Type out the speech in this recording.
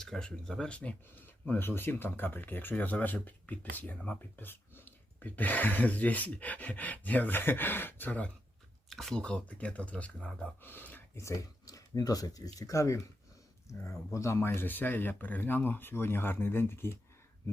Скажу, що він завершений. Ну, не зовсім там капельки. Якщо я завершив, підпис є, нема підпис. Підпис здесь. Я вчора слухав таке, то трошки нагадав. І цей. Він досить цікавий. Вода майже сяє, я перегляну. Сьогодні гарний день такий.